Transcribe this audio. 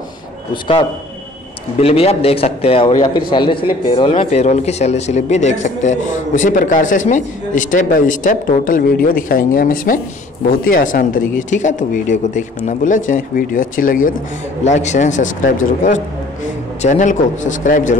उसका बिल भी आप देख सकते हैं, और या फिर salary slip payroll में पेरोल की सैलरी स्लिप भी देख सकते हैं। उसी प्रकार से इसमें step by step total video दिखाएंगे हम इसमें बहुत ही आसान तरीके से, ठीक है। तो वीडियो को देखना ना भूलें, वीडियो अच्छी लगी हो तो like share subscribe जरूर करो, चैनल को सब्सक्राइब जरूर।